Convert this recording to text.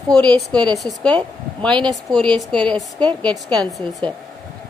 4a square s square minus 4a square s square gets cancels.